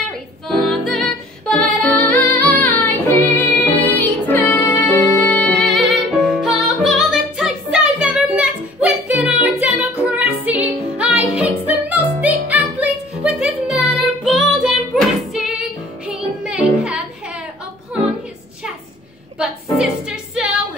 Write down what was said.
Father, but I hate men. Of all the types I've ever met within our democracy, I hate the most the athlete with his manner bold and brassy. He may have hair upon his chest, but sister, so